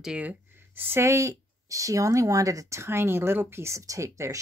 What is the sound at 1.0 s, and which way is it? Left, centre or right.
Speech, right.